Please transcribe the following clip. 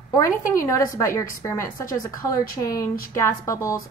Or anything you notice about your experiment, such as a color change, gas bubbles,